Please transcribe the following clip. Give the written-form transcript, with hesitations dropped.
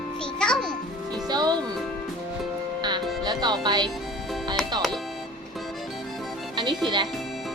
สีส้ม สีส้ม อ่ะ แล้วต่อไปอะไรต่อลูก อันนี้สีอะไร